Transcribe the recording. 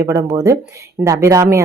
வழிபடும் போது இந்த அபிராமி.